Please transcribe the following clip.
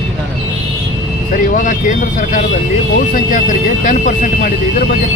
Sir, ಇವಾಗ ಕೇಂದ್ರ ಸರ್ಕಾರದಲ್ಲಿ ಬಹುಸಂಖ್ಯಾತರಿಗೆ 10% ಮಾಡಿದೆ, ಇದರ ಬಗ್ಗೆ.